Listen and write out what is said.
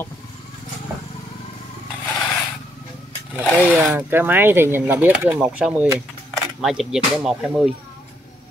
Mà cái máy thì nhìn là biết 160, máy chụp giật để 120.